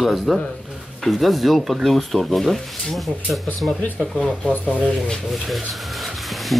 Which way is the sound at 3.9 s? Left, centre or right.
Left.